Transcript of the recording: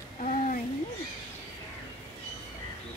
ආ එහෙමද?